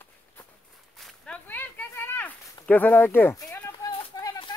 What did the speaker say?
Don Will, ¿qué será? ¿Qué será de qué? Que yo no puedo escoger la